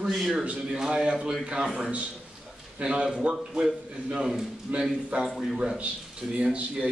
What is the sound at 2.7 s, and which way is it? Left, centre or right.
Speech, centre.